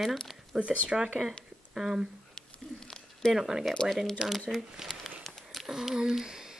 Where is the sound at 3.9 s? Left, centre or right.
Centre.